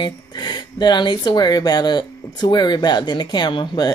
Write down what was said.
That I need to worry about than the camera. But.